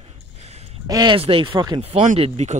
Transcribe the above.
As they fucking funded, because